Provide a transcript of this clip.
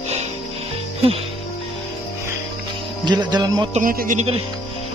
Gila jalan motongnya kayak gini kali.